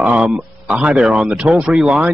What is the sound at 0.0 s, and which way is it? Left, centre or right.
Speech, centre.